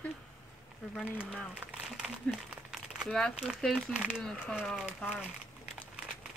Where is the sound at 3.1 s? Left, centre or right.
Centre.